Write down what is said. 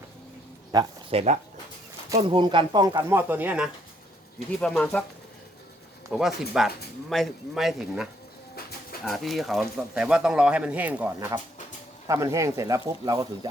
ละเสร็จแล้ว ต้นทุนการป้องกันมอดตัวนี้นะ อยู่ที่ประมาณสัก ผมว่า10 บาทไม่ถึงนะ ที่เขาแต่ว่าต้องรอให้มันแห้งก่อนนะครับ ถ้ามันแห้งเสร็จแล้วปุ๊บเราก็ถึงจะ